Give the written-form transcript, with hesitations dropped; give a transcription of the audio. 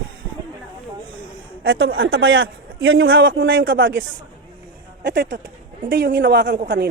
Ito, antabaya. Yun yung hawak mo na yung kabagis. Ito, ito. Hindi yung hinawakan ko kanina.